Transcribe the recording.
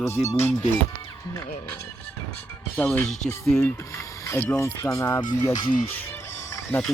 Rozjebundy. Całe życie styl, Elbląska nabija dziś. Na